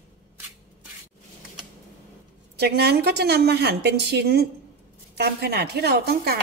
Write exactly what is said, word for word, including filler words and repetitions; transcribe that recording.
จากนั้นก็จะนำมาหั่นเป็นชิ้น ตามขนาดที่เราต้องการ